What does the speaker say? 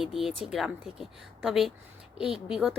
দিয়েছে গ্রাম থেকে। তবে এই বিগত।